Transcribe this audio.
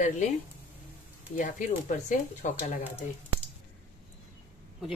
कर लें या फिर ऊपर से छौंका लगा दें। मुझे।